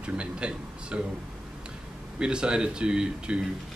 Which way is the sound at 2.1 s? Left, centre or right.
Centre.